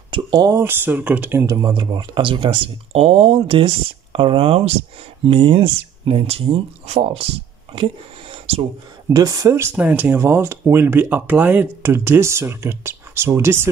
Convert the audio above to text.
To all circuit in the motherboard. As you can see, all these arrows means 19 volts. Okay, so the first 19 volt will be applied to this circuit. So this